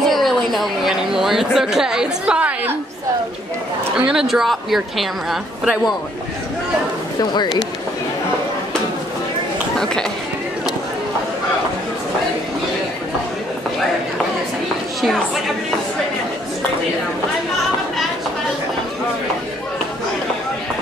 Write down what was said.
Doesn't really know me anymore. It's okay. It's fine. I'm gonna drop your camera, but I won't. Don't worry. Okay. She's.